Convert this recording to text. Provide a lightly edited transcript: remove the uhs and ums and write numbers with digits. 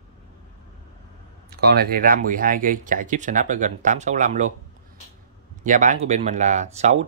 Con này thì RAM 12GB, chạy chip Snapdragon 865 luôn. Giá bán của bên mình là 6.